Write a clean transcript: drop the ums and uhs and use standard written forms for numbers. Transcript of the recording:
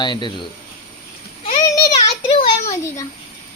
അതിന്റെ ഒരു ഇത്. രാത്രി പോയാൽ മതിതാ.